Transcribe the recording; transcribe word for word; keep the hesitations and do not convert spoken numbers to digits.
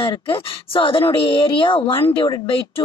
இருக்குது. ஸோ அதனுடைய area one divided by two.